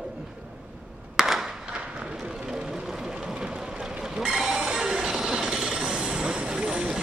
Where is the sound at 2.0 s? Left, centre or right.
Centre.